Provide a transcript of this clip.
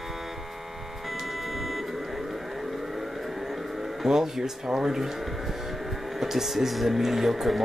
Well, here's Power Rangers. What this is is a mediocre.